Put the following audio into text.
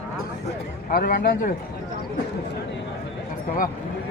ఆరు బండి చూడు వస్తావా?